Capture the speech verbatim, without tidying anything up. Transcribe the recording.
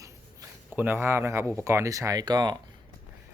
คุณภาพนะครับ อุปกรณ์ที่ใช้ก็